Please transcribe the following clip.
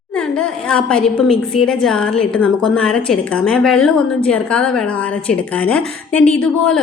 എന്നിട്ട് ആ പരിപ്പ് മിക്സിയുടെ ജാറിലിട്ട് നമുക്കൊന്ന് അരച്ചെടുക്കാമേ. വെള്ളമൊന്നും ചേർക്കാതെ വേണം അരച്ചെടുക്കാൻ. എന്നിട്ട് ഇതുപോലെ.